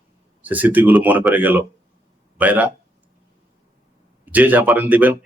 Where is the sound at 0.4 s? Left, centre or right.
Centre.